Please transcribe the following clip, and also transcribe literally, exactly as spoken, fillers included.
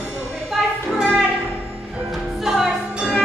So if I spread, so I spread.